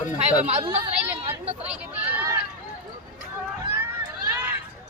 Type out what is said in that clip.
काय बा, मारूनच राहिले, मारूनच राहिले ते.